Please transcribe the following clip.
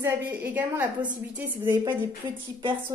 Vous avez également la possibilité, si vous n'avez pas des petits personnages,